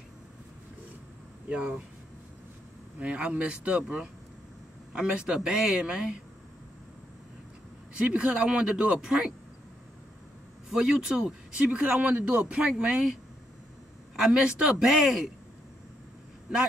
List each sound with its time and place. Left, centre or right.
1.5 s a man's voice: centre
3.0 s a man's voice: centre
8.0 s a man's voice: centre
10.7 s a man's voice: centre
14.1 s a man's voice: centre